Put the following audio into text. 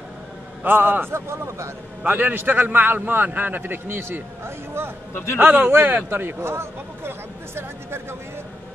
بالضبط والله ما بعرف. بعدين اشتغل مع المان هنا في الكنيسة. أيوه. طب هذا وين طريقه؟ بقول لك عم تسأل عندي بردويل.